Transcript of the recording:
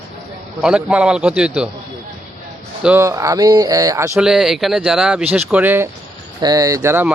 অনেক মালামাল ক্ষতি হইতো। তো আমি আসলে এখানে যারা বিশেষ করে যারা।